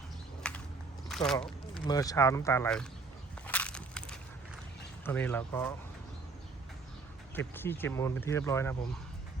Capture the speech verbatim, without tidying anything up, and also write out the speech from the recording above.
ก็เมื่อเช้าน้ำตาไหล ตอนนี้เราก็ เก็บขี้เก็บมูลเป็นที่เรียบร้อยนะผม